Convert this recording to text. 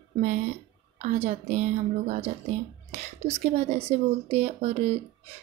मैं आ जाते हैं, हम लोग आ जाते हैं। तो उसके बाद ऐसे बोलते हैं और।